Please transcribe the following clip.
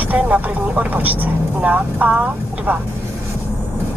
Na první odbočce na A2.